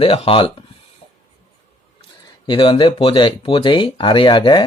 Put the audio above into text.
Hall. இது வந்து பூஜை அறையாக.